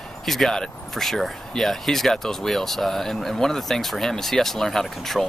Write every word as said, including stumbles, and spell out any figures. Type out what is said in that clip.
He's got it, for sure. Yeah, he's got those wheels. Uh, and, and one of the things for him is he has to learn how to control.